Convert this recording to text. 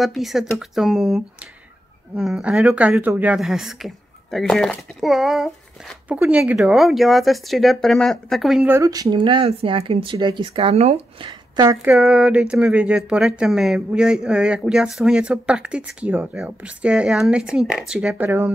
Lepí se to k tomu a nedokážu to udělat hezky. Takže pokud někdo děláte s 3D perem takovýmhle ručním, ne s nějakým 3D tiskárnou, tak dejte mi vědět, poraďte mi, jak udělat z toho něco praktického. Jo. Prostě já nechci mít 3D pero.